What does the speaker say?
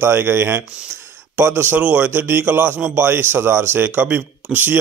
बताए गए हैं। पद शुरू हुए थे डी क्लास में 22,000 से, कभी सी।